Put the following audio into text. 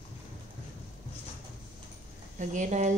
Again I'll